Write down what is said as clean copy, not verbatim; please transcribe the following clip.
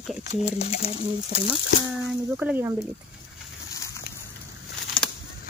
Kayak cherry dan ini bisa dimakan. Ibuku lagi ngambil itu.